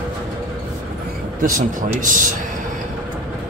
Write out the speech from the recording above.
Put this in place.